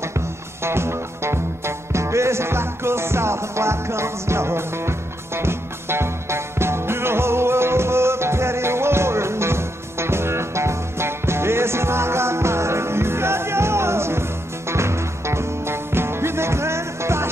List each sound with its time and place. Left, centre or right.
0.7 s music: right